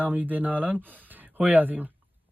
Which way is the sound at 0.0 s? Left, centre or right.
Right.